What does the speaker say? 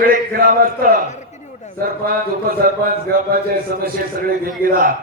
सगळे ग्रामस्थ, सरपंच, उपसरपंच, ग्रामपंचायत सदस्य, सगळे देणगीदार.